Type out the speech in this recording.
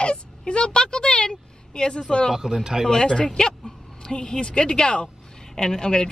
He's all buckled in. He has this little buckled in tight elastic. Yep. He's good to go. And I'm going to